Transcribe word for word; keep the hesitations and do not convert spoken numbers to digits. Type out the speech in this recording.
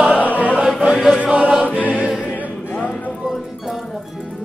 La napolitana.